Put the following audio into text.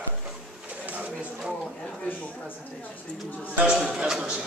This will be an oral and visual presentation, so you can just. That's nursing.